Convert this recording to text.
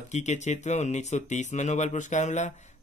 के क्षेत्र में 1930 में नोबेल पुरस्कार मिला।